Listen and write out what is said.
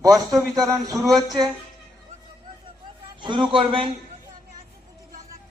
বস্ত্র বিতরণ শুরু হচ্ছে, শুরু করবেন।